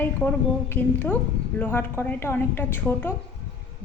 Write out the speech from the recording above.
করব, কিন্তু লোহার কড়াইটা অনেকটা ছোট।